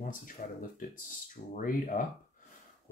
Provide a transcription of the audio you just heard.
Wants to try to lift it straight up.